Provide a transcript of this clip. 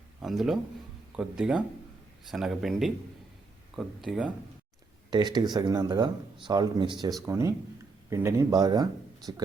అందులో కొద్దిగా శనగపిండి, కొద్దిగా టేస్ట్కి తగినంతగా సాల్ట్ మిక్స్ చేసుకొని పిండిని బాగా చిక్క.